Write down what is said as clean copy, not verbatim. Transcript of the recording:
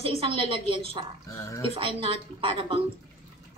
Sa isang lalagyan siya. If I'm not, para bang